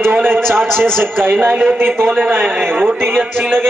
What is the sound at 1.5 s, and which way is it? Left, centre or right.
Speech, right.